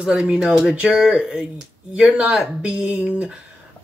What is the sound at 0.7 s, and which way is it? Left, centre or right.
Speech, right.